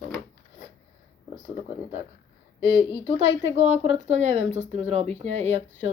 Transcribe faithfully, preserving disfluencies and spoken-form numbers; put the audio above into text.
Po prostu dokładnie tak. Y, I tutaj tego akurat to nie wiem, co z tym zrobić, nie? I jak to się.